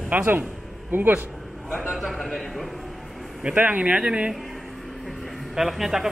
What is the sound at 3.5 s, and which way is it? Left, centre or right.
Speech, right.